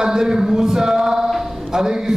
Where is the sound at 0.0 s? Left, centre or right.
Right.